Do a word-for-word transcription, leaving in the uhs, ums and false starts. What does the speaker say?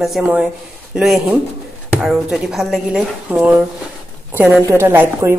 মাজে মই লৈ আহিম। আৰু যদি ভাল লাগিলে মোৰ চেনেলটো এটা লাইক কৰিব।